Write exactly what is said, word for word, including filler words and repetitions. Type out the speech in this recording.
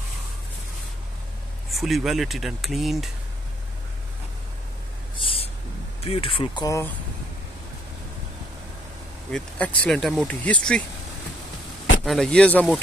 Fully valeted and cleaned. Beautiful car with excellent M O T history and a year's M O T.